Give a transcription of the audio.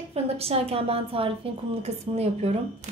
Fırında pişerken ben tarifin kumlu kısmını yapıyorum.